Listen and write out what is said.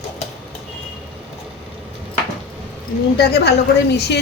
নুনটাকে ভালো করে মিশিয়ে।